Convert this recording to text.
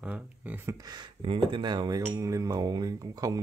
Đó. Không biết thế nào mấy ông lên màu ông ấy cũng không.